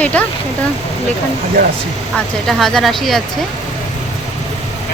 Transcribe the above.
এটা এটা লেখা 1080। আচ্ছা, এটা 1080 যাচ্ছে।